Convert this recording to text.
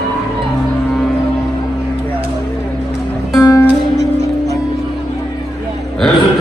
There's a